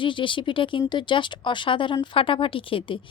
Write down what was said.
রেসিপিটা কিন্তু জাস্ট অসাধারণ ফাটাফাটি খেতে।